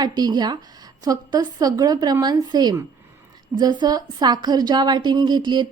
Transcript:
वाटी घ्या, फक्त सगळं प्रमाण सेम. जसं साखर ज्या वाटीने घेतली आहे.